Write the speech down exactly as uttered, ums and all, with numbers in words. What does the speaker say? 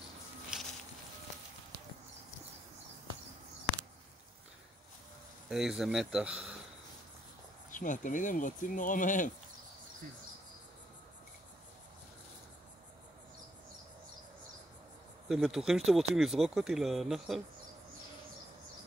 איזה מתח. שמע, תמיד הם רצים נורא מהר. אתם בטוחים שאתם רוצים לזרוק אותי לנחל?